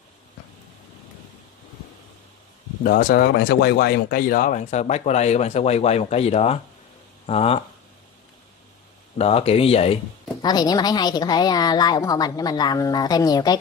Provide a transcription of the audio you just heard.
Đó, sau đó các bạn sẽ quay quay một cái gì đó, bạn sẽ back qua đây, các bạn sẽ quay quay một cái gì đó. Đó. Đó, kiểu như vậy. Đó, thì nếu mà thấy hay thì có thể like ủng hộ mình để mình làm thêm nhiều cái.